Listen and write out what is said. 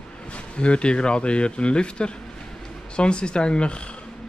Hört ihr gerade hier den Lüfter. Sonst ist eigentlich